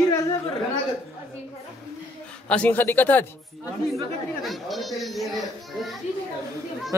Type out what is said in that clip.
Asiin ka dhiqataati.